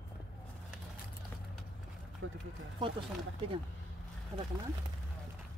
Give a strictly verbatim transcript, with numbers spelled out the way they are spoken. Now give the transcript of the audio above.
Foto, foto. Foto sana. Pegang. Ada teman?